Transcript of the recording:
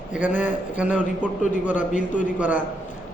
এখানে রিপোর্ট তৈরি করা, বিল তৈরি করা।